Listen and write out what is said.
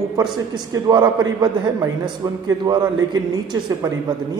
ऊपर से किसके द्वारा परिबद्ध है, -1 के द्वारा, लेकिन नीचे से परिबद्ध नहीं।